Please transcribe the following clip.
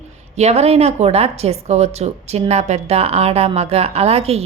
ఎవరైనా కూడా చేసుకోవచ్చు. చిన్న పెద్ద, ఆడ మగ, అలాగే.